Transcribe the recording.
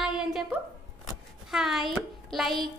అని చెప్పు. Hi, like.